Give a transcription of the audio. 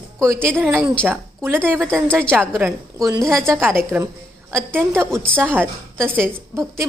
कोयते धरणांच्या कुलदैवतांचा जागरण गोंधळाचा कार्यक्रम अत्यंत उत्साहात तसेच भक्ती.